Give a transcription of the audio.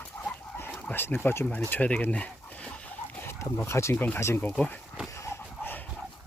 맛있는 거 좀 많이 줘야 되겠네. 일단 뭐 가진 건 가진 거고.